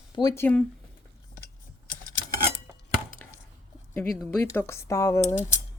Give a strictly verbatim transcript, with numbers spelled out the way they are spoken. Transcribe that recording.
Потім відбиток ставили.